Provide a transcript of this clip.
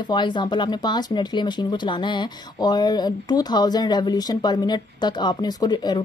For example आपने 5 minute के लिए मशीन को चलाना है और 2000 रेवोल्यूशन पर मिनट तक आपने उसको।